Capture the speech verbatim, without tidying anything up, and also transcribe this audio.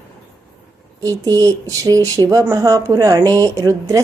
इति श्रीशिवमहापुराणे रुद्र।